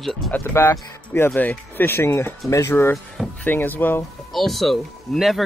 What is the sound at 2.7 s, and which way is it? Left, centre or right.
Speech, left.